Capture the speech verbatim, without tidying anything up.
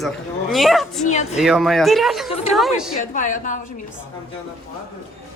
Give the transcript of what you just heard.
Нет! Нет. Ё-моё. Ты реально знаешь? Два, и одна уже минус.